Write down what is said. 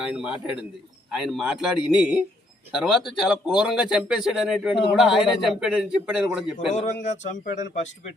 ఆయన మాట్లాడింది, ఆయన మాట్లాడి విని తర్వాత చాలా క్రూరంగా చంపేశాడు అనేటువంటిది కూడా ఆయనే చంపాడని చెప్పాడని కూడా చెప్పాను. క్రూరంగా చంపాడని ఫస్ట్.